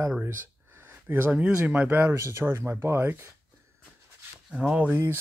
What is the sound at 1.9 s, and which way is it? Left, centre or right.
Speech, right.